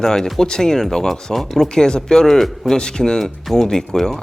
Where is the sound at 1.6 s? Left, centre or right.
Centre.